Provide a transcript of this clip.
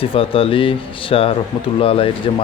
সিফাত আলী শাহ রহমতুল্লাহ আলাইহির যে।